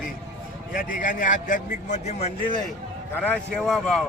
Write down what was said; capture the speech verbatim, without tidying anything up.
या ठिकाणी आध्यात्मिक मध्ये म्हणलेलं आहे, खरा सेवाभाव.